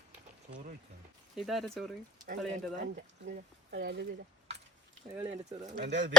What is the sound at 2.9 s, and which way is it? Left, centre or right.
Speech, right.